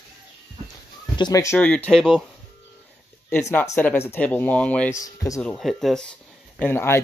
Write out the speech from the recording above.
Just make sure your table, it's not set up as a table long ways, because it'll hit this. And I